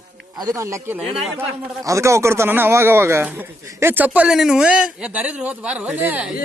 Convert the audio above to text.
ಅದಕ್ಕೆ ಅವ್ನ್ ಲೆಕ್ಕ ಇಲ್ಲ. ಅದಕ್ಕ ಹೋಗ್ಕೊಡ್ತಾನ ಅವಾಗ ಅವಾಗ. ಏ ಚಪ್ಪಲ್ಲಿ ನೀನು. ಏ ದರಿದ್ರ ಹೋತ್ ಬಾರ.